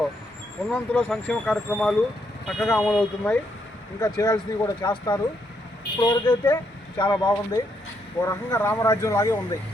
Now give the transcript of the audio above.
ఉన్నంతలో సంక్షేమ కార్యక్రమాలు చక్కగా అమలవుతున్నాయి. ఇంకా చేయాల్సినవి కూడా చేస్తారు. ఇప్పటివరకైతే చాలా బాగుంది. ఓ రకంగా రామరాజ్యం లాగే ఉంది.